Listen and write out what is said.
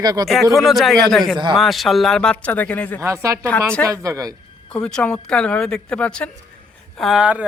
এখনো জায়গা দেখেন মাশাআল্লাহ। আর বাচ্চা দেখেন এই যে হ্যাঁ, চারটা পাঁচ জায়গায় খুবই চমৎকার ভাবে দেখতে পাচ্ছেন। আর।